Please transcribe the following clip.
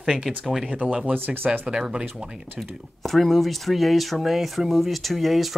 Think it's going to hit the level of success that everybody's wanting it to do. 3 movies, 3 yays from Nay, 3 movies, 2 yays from